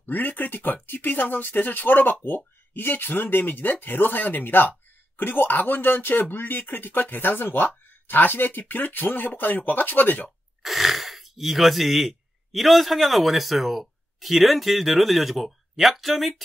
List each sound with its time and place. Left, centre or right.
0.0 s speech: left
10.6 s speech: centre